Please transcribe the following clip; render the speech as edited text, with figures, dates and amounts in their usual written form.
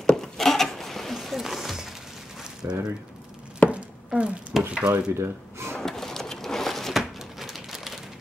What's this? Battery. Oh. Which will probably be dead.